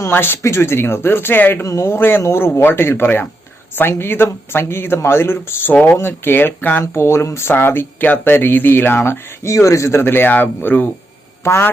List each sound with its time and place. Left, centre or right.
0.1 s speech: left
1.6 s speech: left
6.9 s speech: left
9.5 s speech: left
11.4 s speech: left